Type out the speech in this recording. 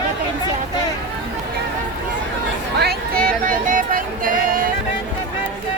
Batiin si ate. 20, 20, 20, 20, 20.